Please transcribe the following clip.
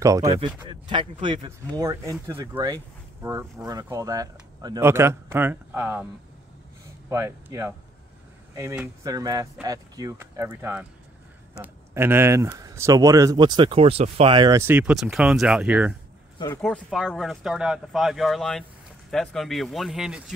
Call it good. If technically, if it's more into the gray, we're going to call that a no-go. Okay, all right. But, you know, aiming center mass at the cue every time. And then, so what's the course of fire? I see you put some cones out here. So the course of fire, we're going to start out at the 5-yard line. That's going to be a one-handed shoot.